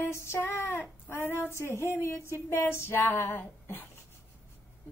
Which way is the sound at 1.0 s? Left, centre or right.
Left.